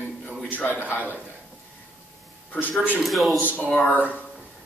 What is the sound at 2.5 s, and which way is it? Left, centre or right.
Speech, left.